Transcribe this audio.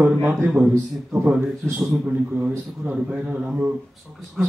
मात्रै भएपछि तपाईँहरूले एकचोटि सोच्नुपर्ने कुरा हो, यस्तो कुराहरू बाहिर राम्रो सके।